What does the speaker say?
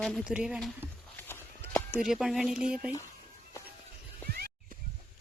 તુરિયા વેણવા, તુરિયા પણ વેણી લઈએ ભાઈ.